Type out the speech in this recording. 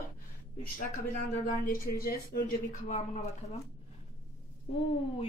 3 dakika blenderdan geçireceğiz. Önce bir kıvamına bakalım. Uuu.